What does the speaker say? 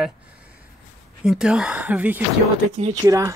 Então, eu vi que aqui eu vou ter que retirar.